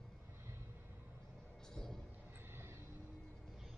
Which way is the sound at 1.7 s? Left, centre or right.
Centre.